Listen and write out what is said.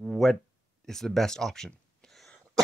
What is the best option?